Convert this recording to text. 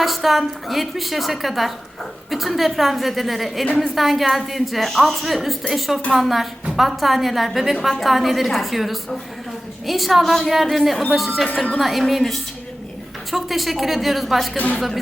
Yaştan 70 yaşa kadar bütün depremzedelere elimizden geldiğince alt ve üst eşofmanlar, battaniyeler, bebek battaniyeleri dikiyoruz. İnşallah yerlerine ulaşacaktır, buna eminiz. Çok teşekkür ediyoruz başkanımıza.